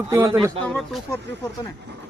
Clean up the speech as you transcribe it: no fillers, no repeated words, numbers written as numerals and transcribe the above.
ಹೋಗ್ತೀವಿ ಅಂತ. 2434 ತಾನೆ?